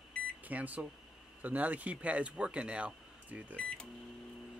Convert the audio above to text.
Cancel. So now the keypad is working now. Let's do the.